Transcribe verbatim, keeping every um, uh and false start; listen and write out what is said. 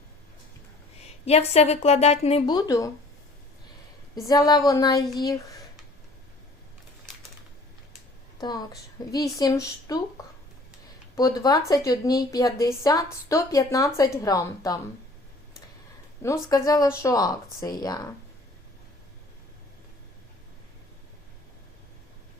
Я все викладати не буду. Взяла вона їх так, вісім штук по двадцять одна п'ятдесят, сто п'ятнадцять грам там. Ну, сказала, що акція.